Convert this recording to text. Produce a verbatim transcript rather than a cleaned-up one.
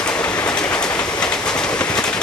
(no speech)